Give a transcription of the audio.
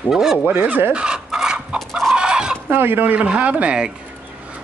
Whoa, what is it? No, you don't even have an egg.